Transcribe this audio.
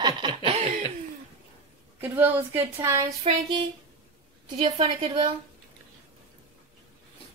Goodwill was good times. Frankie, did you have fun at Goodwill?